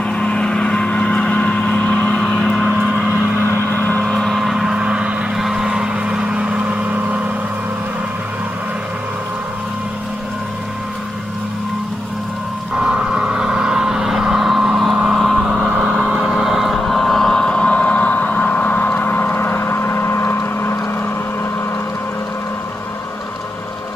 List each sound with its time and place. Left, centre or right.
0.1 s vehicle: centre
3.4 s vehicle: left
4.0 s vehicle: centre
4.4 s vehicle: centre
12.7 s vehicle: centre; by 20.7 s left